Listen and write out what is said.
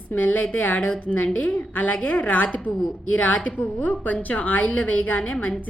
Smell అయితే add అవుతుందండి. అలాగే రాతి పువ్వు, ఈ రాతి పువ్వు కొంచెం ఆయిల్లో వేయగానే మంచి